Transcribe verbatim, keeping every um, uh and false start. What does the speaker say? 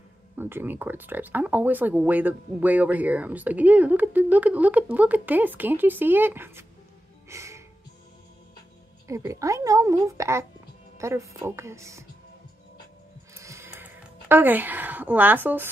Little dreamy quartz stripes. I'm always like way the way over here. I'm just like, yeah, look at look at look at look at this. Can't you see it? Everybody, I know, move back. Better focus. Okay, last little